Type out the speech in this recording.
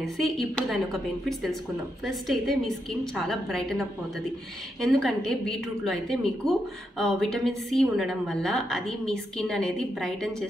ఇప్పుడు దాని యొక్క బెనిఫిట్స్ తెలుసుకుందాం. ఫస్ట్ అయితే మీ స్కిన్ చాలా బ్రైటన్ అప్ అవుతుంది. ఎందుకంటే బీట్రూట్లో అయితే మీకు విటమిన్ సి ఉండడం వల్ల అది మీ స్కిన్ అనేది బ్రైటన్ చేస్తుంది.